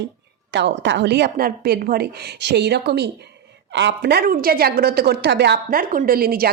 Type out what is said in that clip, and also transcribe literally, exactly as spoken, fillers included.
তাও তাহলেই আপনার পেট ভরে। সেই রকমই আপনার ঊর্জা জাগ্রত করতে হবে, আপনার কুণ্ডলিনী।